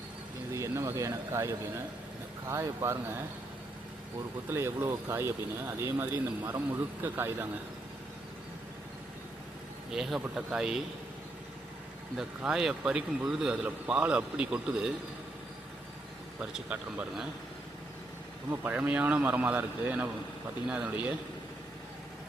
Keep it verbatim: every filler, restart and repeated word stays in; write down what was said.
இது என்ன வகையான காய் அப்படின்னு. இந்த காயை பாருங்கள், ஒரு கொத்தில் எவ்வளோ காய் அப்படின்னு. அதே மாதிரி இந்த மரம் முழுக்க காய் தாங்க, ஏகப்பட்ட காய். இந்த காயை பறிக்கும் பொழுது அதில் பால் அப்படி கொட்டுது. பறித்து காட்டுறேன் பாருங்கள். ரொம்ப பழமையான மரமாக தான் இருக்குது. ஏன்னா பார்த்திங்கன்னா அதனுடைய